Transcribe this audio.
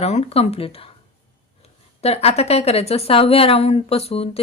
Round complete. तर आता काय करायचं, सहाव्या राऊंडपासून ते